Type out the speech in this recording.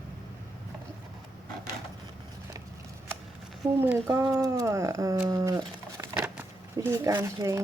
คู่มือก็ วิธีการใช้